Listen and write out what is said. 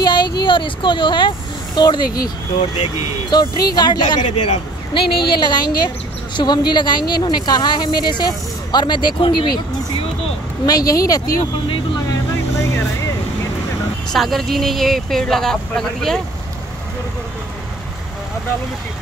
आएगी और इसको जो है तोड़ देगी। तोड़ देगी। तो ट्री गार्ड लगा। नहीं नहीं, ये लगाएंगे, शुभम जी लगाएंगे, इन्होंने कहा है मेरे से, और मैं देखूंगी भी, मैं यहीं रहती हूँ। सागर जी ने ये पेड़ लगा रख दिया है।